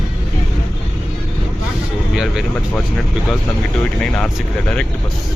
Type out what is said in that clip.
So we are very much fortunate because ನಮಗೆ 289R ಸಿಕ್ಕಿದೆ, direct bus.